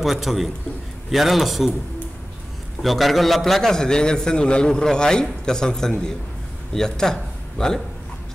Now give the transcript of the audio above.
Puesto bien. Y ahora lo subo. Lo cargo en la placa, se tiene que encender una luz roja ahí, ya se ha encendido. Y ya está, ¿vale?